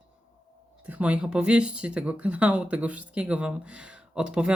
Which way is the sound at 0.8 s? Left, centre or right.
Centre.